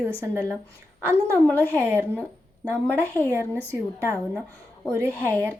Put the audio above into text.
ദിവസം ഉണ്ടല്ലോ, അന്ന് നമ്മൾ നമ്മുടെ ഹെയറിന് സ്യൂട്ടാവുന്ന ഒരു ഹെയർ.